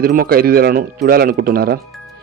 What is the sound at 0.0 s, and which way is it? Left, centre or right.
A man's voice, right.